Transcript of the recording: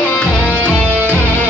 (no speech)